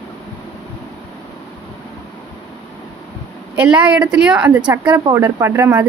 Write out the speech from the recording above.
எல்லா இடத்துலையும் அந்த சர்க்கரை பவுடர் படுற மாதிரி.